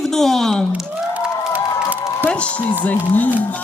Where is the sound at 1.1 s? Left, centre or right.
Right.